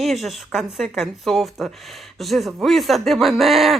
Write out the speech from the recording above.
Же ж в конце концов-то вже висади мене.